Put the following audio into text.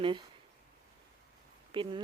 เป็น